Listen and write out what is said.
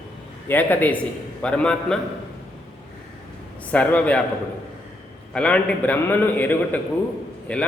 ఏకదేశి పరమాత్మ సర్వవ్యాపకుడు. అలాంటి బ్రహ్మను ఎరుగుటకు ఎలా?